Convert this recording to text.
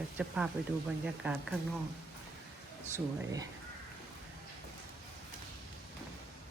จะพาไปดูบรรยากาศข้างนอก สวย